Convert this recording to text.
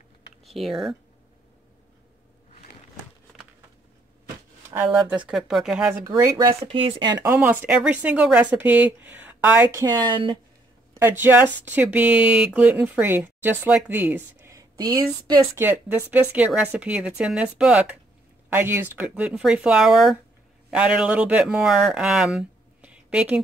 Here. I love this cookbook. It has great recipes, and almost every single recipe I can adjust to be gluten-free, just like these. This biscuit recipe that's in this book, I used gluten-free flour, added a little bit more baking